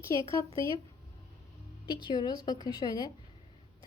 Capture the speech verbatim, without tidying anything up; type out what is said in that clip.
İkiye katlayıp dikiyoruz. Bakın şöyle.